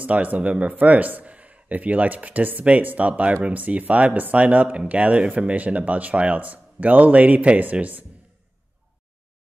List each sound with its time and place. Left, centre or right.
0.0 s speech: right